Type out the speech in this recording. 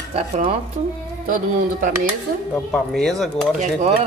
Tá pronto. Todo mundo pra mesa. Vamos pra mesa agora, gente. E agora?